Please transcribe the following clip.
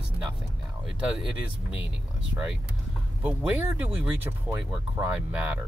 Nothing now. It is meaningless, right? But where do we reach a point where crime matters?